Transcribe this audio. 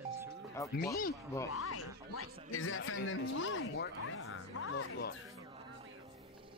Me? Look. Is that offending me? More, look.